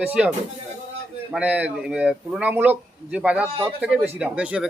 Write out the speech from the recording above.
বেশি হবে, মানে তুলনামূলক যে বাজার দর থেকে বেশি দাম। বেশি হবে।